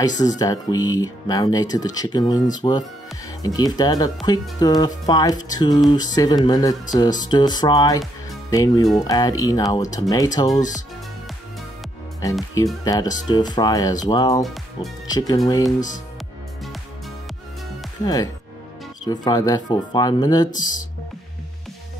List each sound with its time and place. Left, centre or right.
0.4 s speech: centre
8.0 s music: centre
8.8 s speech: centre
12.2 s speech: centre
14.4 s speech: centre
15.0 s speech: centre
18.0 s speech: centre